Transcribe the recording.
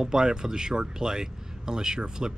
Don't buy it for the short play unless you're a flip.